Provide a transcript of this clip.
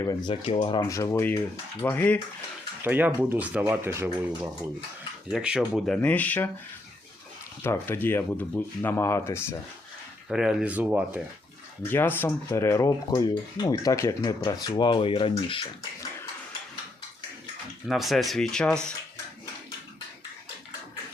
За кілограм живої ваги, то я буду здавати живою вагою. Якщо буде нижче, так, тоді я буду намагатися реалізувати м'ясом, переробкою, ну і так, як ми працювали і раніше. На все свій час.